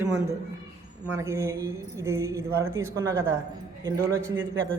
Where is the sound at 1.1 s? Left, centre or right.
Centre.